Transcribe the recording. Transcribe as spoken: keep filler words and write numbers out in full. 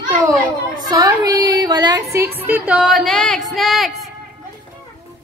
Sorry, walang sixty-two. Next, next.